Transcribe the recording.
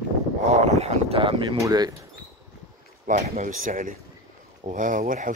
ها راه الحانوت تاع عمي مولاي الله يرحمه ويوسع عليه، وها هو الحوش.